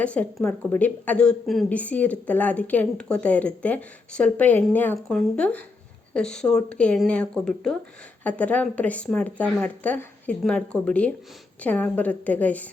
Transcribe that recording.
Set ಮಾಡ್ಕೊಬಿಡಿ. ಅದು ಬಿಸಿ ಇರುತ್ತಲ್ಲ, ಅದಕ್ಕೆ ಅಂಟ್ಕೋತಾ ಇರುತ್ತೆ. ಸ್ವಲ್ಪ ಎಣ್ಣೆ ಹಾಕ್ಕೊಂಡು, ಸೋಟ್ಗೆ ಎಣ್ಣೆ ಹಾಕ್ಕೊಬಿಟ್ಟು ಆ ಥರ ಪ್ರೆಸ್ ಮಾಡ್ತಾ ಮಾಡ್ತಾ ಇದು ಮಾಡ್ಕೊಬಿಡಿ, ಚೆನ್ನಾಗಿ ಬರುತ್ತೆ ಗೈಸ್.